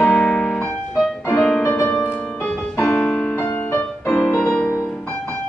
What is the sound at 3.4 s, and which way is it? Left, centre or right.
Music, left.